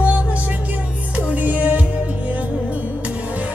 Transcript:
声叫出你的名。